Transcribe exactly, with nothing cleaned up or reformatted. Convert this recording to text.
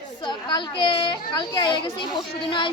কালকে কালকে আইয়া গেছি, পরশু দিন।